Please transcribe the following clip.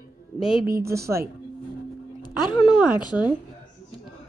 Maybe just like, I don't know actually.